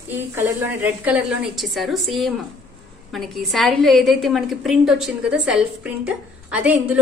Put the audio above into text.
ఈ కలర్ లోనే, red colour లోనే ఇచ్చేసారు. సేమ్ మనకి శారీలో ఏదైతే మనకి ప్రింట్ వచ్చింది కదా, సెల్ఫ్ ప్రింట్, అదే ఇందులో.